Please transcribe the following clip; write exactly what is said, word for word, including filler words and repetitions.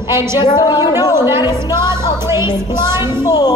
And just so you know, that is not a lace blindfold.